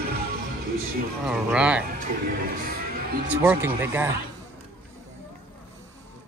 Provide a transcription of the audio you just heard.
All right. It's working, they got.